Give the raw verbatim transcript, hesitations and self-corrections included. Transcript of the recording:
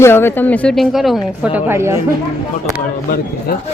હવે તમે શૂટિંગ કરો, હું ફોટો પાડી આવું. ફોટો પાડવા બરકે છે.